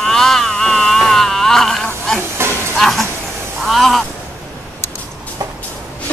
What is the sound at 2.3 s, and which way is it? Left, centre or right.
Music, right.